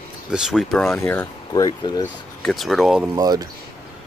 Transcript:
The sweeper on here, great for this. Gets rid of all the mud.